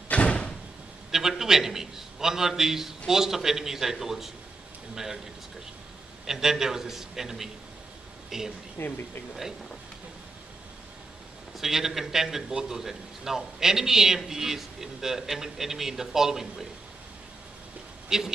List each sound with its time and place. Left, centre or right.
0.1 s door: left
1.1 s a man's voice: centre
6.2 s a man's voice: centre
8.7 s speech: left
11.5 s a man's voice: centre
18.0 s speech: centre